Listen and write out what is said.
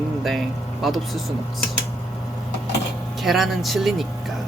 있는데 맛없을 순 없지. 계란은 칠리니까.